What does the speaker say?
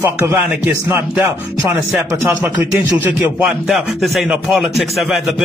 Fuck around and get sniped out. Trying to sabotage my credentials, you get wiped out. This ain't no politics, I'd rather.